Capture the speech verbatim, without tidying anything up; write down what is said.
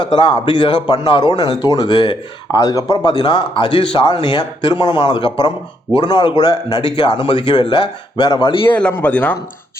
அப்படிங்கிறதுக்காக பண்ணாரோன்னு எனக்கு தோணுது. அதுக்கப்புறம் பார்த்தீங்கன்னா அஜித் ஷாலினியை திருமணம் ஆனதுக்கப்புறம் ஒரு நாள் கூட நடிக்க அனுமதிக்கவே இல்லை. வேறு வழியே இல்லாமல் பார்த்தீங்கன்னா.